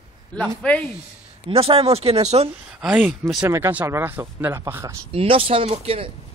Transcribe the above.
La Face. No sabemos quiénes son. Ay, se me cansa el brazo de las pajas. No sabemos quiénes.